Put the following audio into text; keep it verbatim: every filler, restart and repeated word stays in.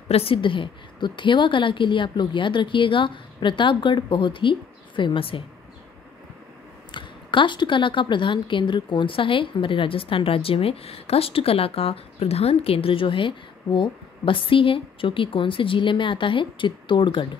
प्रसिद्ध है? तो थेवा कला के लिए आप लोग याद रखिएगा प्रतापगढ़ बहुत ही फेमस है। काष्ठ कला का प्रधान केंद्र कौन सा है हमारे राजस्थान राज्य में? काष्ठ कला का प्रधान केंद्र जो है वो बस्सी है, जो कि कौन से जिले में आता है? चित्तौड़गढ़।